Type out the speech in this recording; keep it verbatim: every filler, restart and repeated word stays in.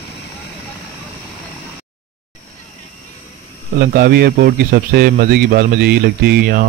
Langkawi airport की सबसे मज़े की बात मुझे यही लगती है कि यहाँ।